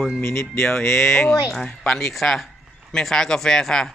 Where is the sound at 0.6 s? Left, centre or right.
Left.